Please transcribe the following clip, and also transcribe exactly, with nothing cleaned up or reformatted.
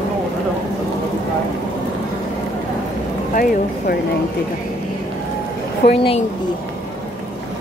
Ay, oh, four ninety na. four ninety.